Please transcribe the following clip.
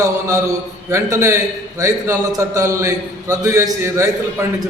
ఉన్నారు. వెంటనే రైతు నల్ల చట్టాలని రద్దు చేసి రైతులు పండించిన.